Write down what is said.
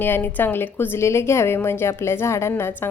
आणि चांगले कुजलेले घ्यावे, म्हणजे आपल्या झाडांना.